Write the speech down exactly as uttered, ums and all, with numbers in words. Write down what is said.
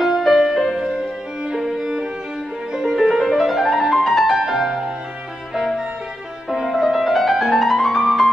(no speech)